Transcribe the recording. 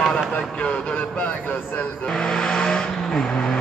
L'attaque de l'épingle, celle de...